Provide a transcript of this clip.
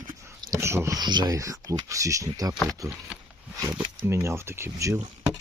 Якщо вже їх клуб в січні теплий, то я б міняв такі бджіл.